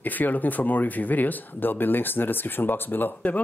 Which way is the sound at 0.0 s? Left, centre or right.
Left.